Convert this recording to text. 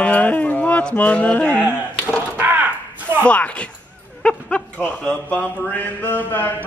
Name? What's my name? Fuck! Caught the bumper in the back.